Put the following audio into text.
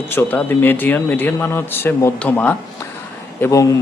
উচ্চতা, দি median, median মানে হচ্ছে মধ্যমা, এবং।